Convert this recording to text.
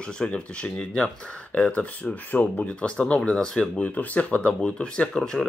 Что сегодня в течение дня это все будет восстановлено, свет будет у всех, вода будет у всех. Короче говоря,